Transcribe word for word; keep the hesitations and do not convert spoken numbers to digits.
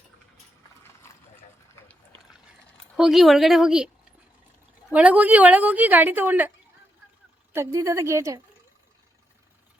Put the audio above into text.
ಹೋಗಿ ಒಳಗಡೆ ಹೋಗಿ, ಒಳಗೋಗಿ, ಒಳಗೋಗಿ. ಗಾಡಿ ತಗೊಂಡ ತೆಗ್ದಿದ್ದದ ಗೇಟ್.